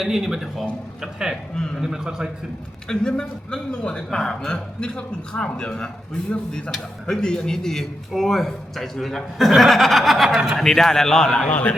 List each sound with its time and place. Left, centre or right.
0.0 s a man's voice: centre
1.5 s speech: centre
1.8 s a man's voice: centre
2.8 s speech: centre
10.6 s speech: centre
11.4 s a man's voice: left